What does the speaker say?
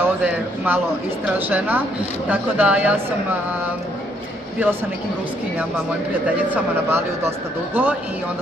Ovde malo istražena, tako da ja sam bila sa nekim Ruskinjama, mojim prijateljicama na Baliju dosta dugo i onda.